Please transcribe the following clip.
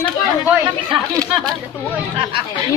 Oi.